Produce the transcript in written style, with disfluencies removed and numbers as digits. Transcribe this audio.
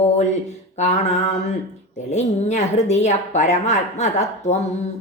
കാണാം തെളിഞ്ഞ ഹൃദയ പരമാത്മതത്വം.